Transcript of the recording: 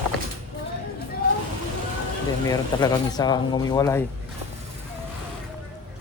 Then meron talagang isang umiwalay.